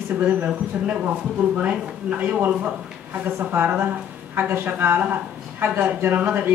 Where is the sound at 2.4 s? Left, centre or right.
Right.